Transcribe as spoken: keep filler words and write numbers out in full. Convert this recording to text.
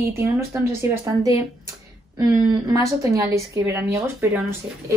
Y tiene unos tonos así bastante mmm, más otoñales que veraniegos, pero no sé.